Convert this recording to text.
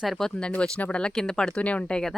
సరిపోతుందండి. వచ్చినప్పుడల్లా కింద పడుతూనే ఉంటాయి కదా.